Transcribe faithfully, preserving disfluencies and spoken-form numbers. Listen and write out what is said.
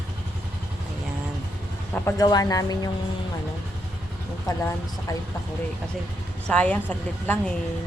Ayan. Papagawa namin yung ano, yung kalan sa yung takuri. Kasi sayang, saglit lang eh.